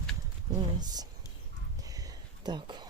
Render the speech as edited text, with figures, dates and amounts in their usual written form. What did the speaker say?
Ось. Так.